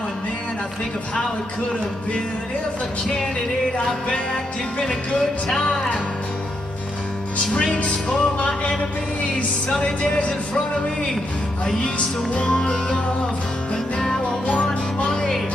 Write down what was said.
And then I think of how it could have been if the candidate I backed had been a good time. Drinks for my enemies, sunny days in front of me. I used to want love, but now I want money.